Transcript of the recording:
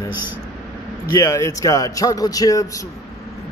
Yeah, it's got chocolate chips,